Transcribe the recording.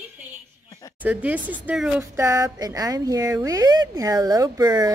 So this is the rooftop and I'm here with Hello Bird.